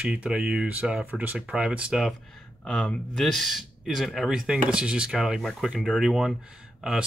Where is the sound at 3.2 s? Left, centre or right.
Centre.